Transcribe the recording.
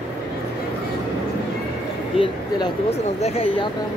Y el autobús se nos deja y ya no tenemos.